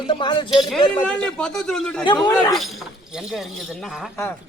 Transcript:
மாதம் சேரி. நீ பத்தத்துல வந்துட்டு எங்க எரிஞ்சதுன்னா.